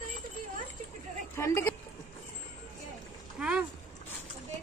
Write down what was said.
ठंड के। हाँ।